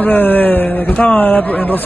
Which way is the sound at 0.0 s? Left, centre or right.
Left.